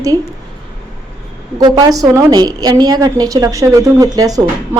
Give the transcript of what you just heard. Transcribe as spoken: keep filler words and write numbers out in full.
गोपाळ सोनवणे यांनी या घटनेचे लक्ष वेधून घेतले असून.